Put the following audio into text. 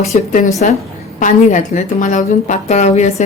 आवश्यकतेनुसार पाणी घातलं. तुम्हाला अजून पातळ हवी असेल.